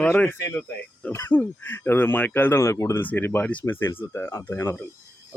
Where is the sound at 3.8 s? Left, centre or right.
Left.